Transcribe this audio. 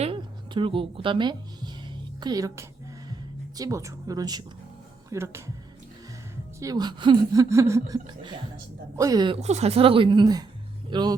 들고 그 다음에 그냥 이렇게 찝어줘. 이런 식으로 이렇게 찝어. 세게 안 하신다면. 예, 옥수 살살하고 있는데. 이렇게.